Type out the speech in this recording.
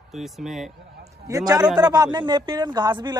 तो इसमें ये चारों तरफ आपने नेपियन घास भी।